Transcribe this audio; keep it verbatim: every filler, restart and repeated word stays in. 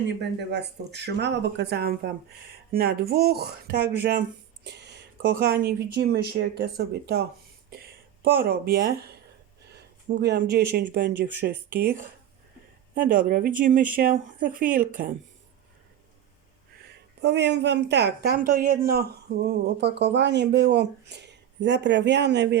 Nie będę Was tu trzymała, bo kazałam Wam na dwóch, także kochani, widzimy się, jak ja sobie to porobię. Mówiłam, dziesięć będzie wszystkich. No dobra, widzimy się za chwilkę. Powiem Wam tak, tamto jedno opakowanie było zaprawiane, więc